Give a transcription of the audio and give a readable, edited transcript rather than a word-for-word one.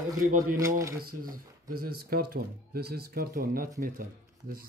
Everybody know this is carton. This is carton, not metal. This